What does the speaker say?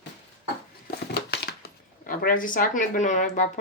આપણે હજી શાક નથી બનાવવાનું, બાફા.